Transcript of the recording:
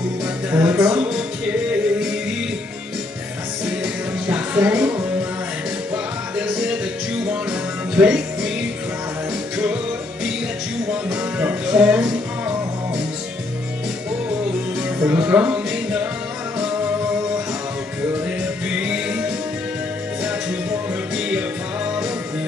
Forward roll. Chasse. Twist. Rock turn. Forward roll.